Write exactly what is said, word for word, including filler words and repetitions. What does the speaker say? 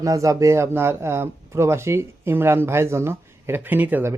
আপনার যাবে আপনার প্রবাসী ইমরান ভাইয়ের জন্য, এটা ফেনীতে যাবে।